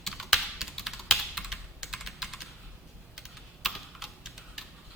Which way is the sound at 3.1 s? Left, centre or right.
Centre.